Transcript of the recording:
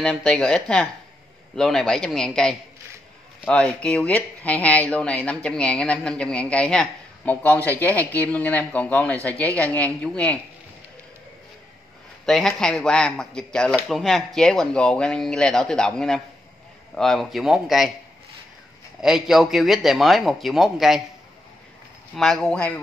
Anh em TGX ha, lô này 700.000 cây. Rồi Kêu 22, lô này 500.000 anh em, 500.000 cây ha. Một con xài chế hai kim luôn nha anh em, còn con này xài chế ra ngang vú ngang. TH23 mặt giật trợ lực luôn ha, chế quanh gồ le đỏ tự động nha anh em. Rồi 1,1 triệu một cây. Echo Kêu đề mới 1,1 triệu một cây. Magu 23.